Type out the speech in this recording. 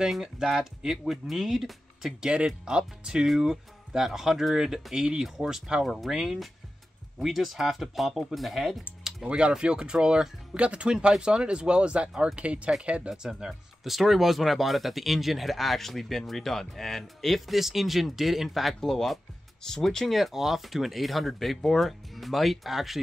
Thing that it would need to get it up to that 180 horsepower range, we just have to pop open the head. But we got our fuel controller. We got the twin pipes on it, as well as that rktek head that's in there. The story was when I bought it that the engine had actually been redone. And if this engine did in fact blow up, switching it off to an 800 big bore might actually